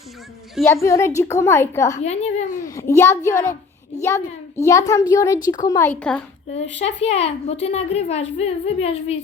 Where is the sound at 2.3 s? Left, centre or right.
Left.